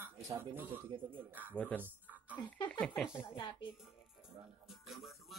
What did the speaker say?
Sapine aja diketutke lho. Mboten. Sapi.